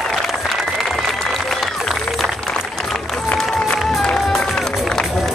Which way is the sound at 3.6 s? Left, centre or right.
Centre.